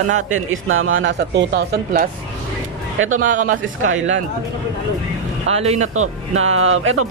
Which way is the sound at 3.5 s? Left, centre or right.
Right.